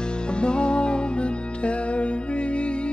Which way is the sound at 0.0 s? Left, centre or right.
Left.